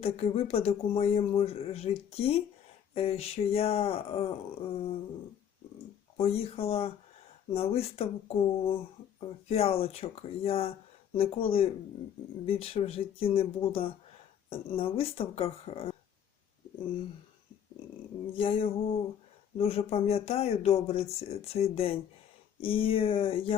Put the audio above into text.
Такий випадок у моєму житті, що я поїхала на виставку фіалочок. Я ніколи більше в житті не була на виставках. Я його дуже пам'ятаю добре, цей день. І я